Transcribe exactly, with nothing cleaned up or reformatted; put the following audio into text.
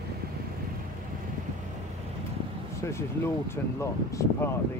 So this is Lawton Locks, part of the